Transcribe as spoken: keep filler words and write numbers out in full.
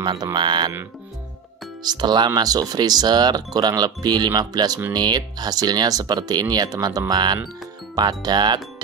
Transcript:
Teman-teman. Setelah masuk freezer kurang lebih lima belas menit, hasilnya seperti ini ya teman-teman. Padat.